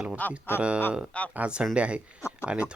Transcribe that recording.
मूर्ती. तर आज संडे आहे आणि.